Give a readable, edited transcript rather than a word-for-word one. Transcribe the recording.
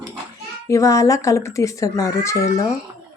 ఇవాళ కలుపు తీస్తున్నారు చేలో.